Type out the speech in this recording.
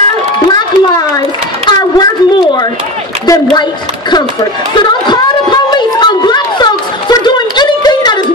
Black lives are worth more than white comfort. So don't call the police on black folks for doing anything that is